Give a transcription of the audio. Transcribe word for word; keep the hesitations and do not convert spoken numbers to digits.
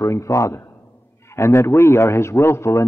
Father, and that we are His willful and